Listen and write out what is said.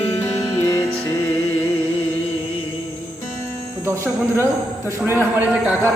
দিয়েছে। তো দর্শক বন্ধুরা, তো শুনলেন আমার এই যে কাকার।